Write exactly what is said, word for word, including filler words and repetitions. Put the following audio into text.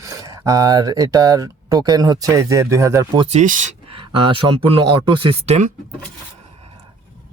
আর এটার টোকেন হচ্ছে এই যে দুই হাজার পঁচিশ, সম্পূর্ণ অটো সিস্টেম।